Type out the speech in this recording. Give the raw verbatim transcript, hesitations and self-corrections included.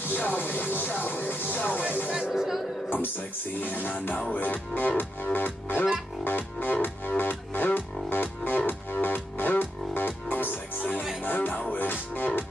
Show it, show it, show it. I'm sexy and I know it. Go back. I'm sexy and I know it.